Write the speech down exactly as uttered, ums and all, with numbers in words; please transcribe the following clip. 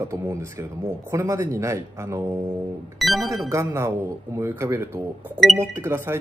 と思うんですけれども、これまでにない、あのー、今までのガンナーを思い浮かべると、ここを持ってください。